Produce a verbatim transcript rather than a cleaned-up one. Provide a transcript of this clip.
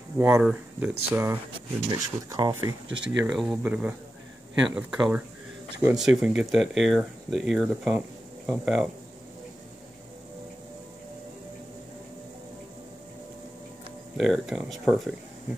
Water that's uh, been mixed with coffee, just to give it a little bit of a hint of color. Let's go ahead and see if we can get that air, the ear to pump, pump out. There it comes, perfect.